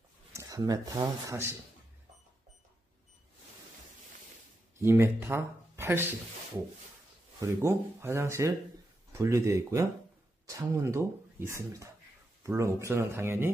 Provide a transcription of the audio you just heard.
3m 40, 2m 85. 그리고 화장실 분리되어 있고요. 창문도 있습니다. 물론 옵션은 당연히.